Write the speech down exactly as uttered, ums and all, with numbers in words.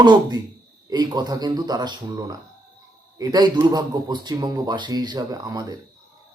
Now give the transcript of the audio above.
অবধি এই কথা কিন্তু তারা শুনল না। এটাই দুর্ভাগ্য পশ্চিমবঙ্গবাসী হিসাবে আমাদের।